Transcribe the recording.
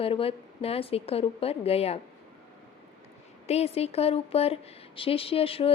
પર્વતના શિખર ઉપર ગયા. તે શિખર ઉપર શિષ્ય.